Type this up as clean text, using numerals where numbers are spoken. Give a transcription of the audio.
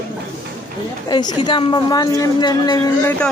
Eskiden babaannemlerin evinde de.